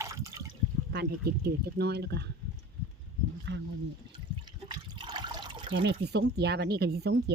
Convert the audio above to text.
ปั่นให้จืดๆจักหน้อยแล้วก็ มาค้างไว้นี่ เดี๋ยวแม่สิส่งเกียร์บัดนี้ก็สิส่งเกีย